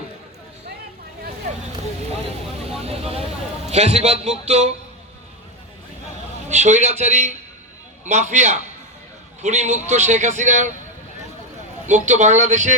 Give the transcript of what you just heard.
ফ্যাসিবাদ মুক্ত, স্বৈরাচারী, মাফিয়া, খুনি মুক্ত শেখ হাসিনার মুক্ত বাংলাদেশে।